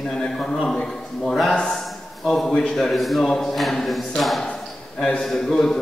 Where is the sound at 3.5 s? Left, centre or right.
Centre.